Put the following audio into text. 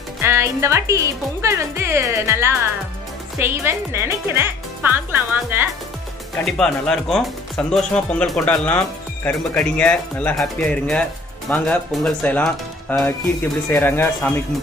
இந்த வாட்டி பொங்கல் வந்து நல்லா செய்வேன்னு நினைக்கிறேன். பார்க்கலாம் வாங்க. கண்டிப்பாக நல்லாயிருக்கும். சந்தோஷமாக பொங்கல் கொண்டாடலாம். கரும்பு கடிங்க, நல்லா ஹாப்பியாக இருங்க. வாங்க பொங்கல் செய்யலாம். கீர்த்தி எப்படி செய்கிறாங்க, சாமி கும்பிட்டு.